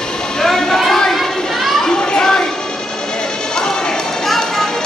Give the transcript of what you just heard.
Keep it tight. Keep it tight.